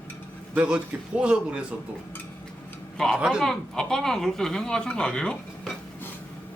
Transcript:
내가 어저께 포섭을 해서 또 저 아빠만 그렇게 생각하신 거 아니에요?